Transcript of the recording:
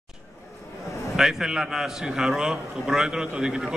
Θα ήθελα να συγχαρώ τον Πρόεδρο, το Διοικητικό.